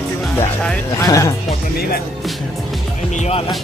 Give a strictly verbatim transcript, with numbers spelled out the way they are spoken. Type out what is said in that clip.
ใช้ไม่ละหมดวันนี้แหละ ไม่มียอดแล้ว